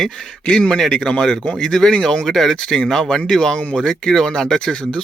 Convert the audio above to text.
Clean பண்ணி அடிக்கிற மாதிரி இருக்கும். இதுவே நீங்கள் அவங்ககிட்ட அடிச்சிட்டிங்கன்னா வண்டி வாங்கும் போதே கீழே வந்து அண்டர்சேஸ் வந்து.